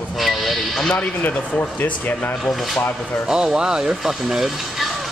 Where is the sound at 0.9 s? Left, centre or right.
Centre.